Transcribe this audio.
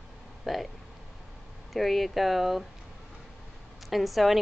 But there you go. And so